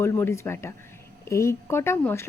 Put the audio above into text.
গোলমরিচ বাটা। এই কটা মশলা।